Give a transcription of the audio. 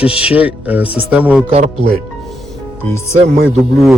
Ще системою CarPlay. Тобто це ми дублюємо.